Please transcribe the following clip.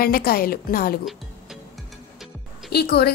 బెండకాయలు 4. ఈ కూరగాయలు.